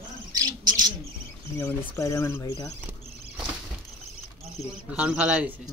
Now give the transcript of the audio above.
এই আমাদের স্পাইডারম্যান ভাইটা। খান ফালাই দিছে।